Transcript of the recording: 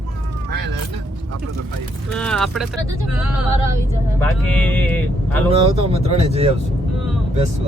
હા, આપણે તો વારો આવી જશે. બાકી આ લોકો આવતો, અમે ત્રણે જઈ આવશું બેસવા.